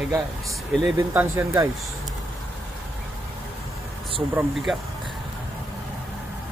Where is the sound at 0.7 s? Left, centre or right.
Centre.